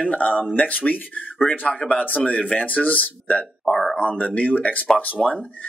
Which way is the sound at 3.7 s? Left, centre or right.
Centre.